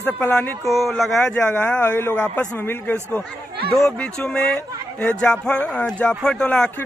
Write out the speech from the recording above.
से पलानी को लगाया जा रहा है और ये लोग आपस में मिलकर इसको दो बीचों में जाफर टोला आखिर।